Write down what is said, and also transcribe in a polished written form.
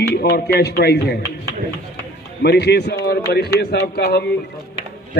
और cash prize है। मरीखे साहब और मरीखे साहब का हम।